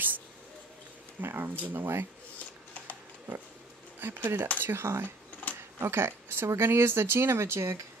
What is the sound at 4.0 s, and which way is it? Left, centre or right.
Speech, right.